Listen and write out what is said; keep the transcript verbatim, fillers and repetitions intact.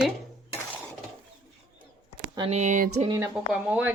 અને જેનીના પપ્પા મોવા.